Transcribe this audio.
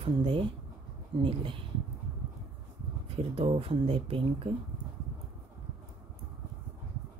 फंदे नीले, फिर 2 फंदे पिंक।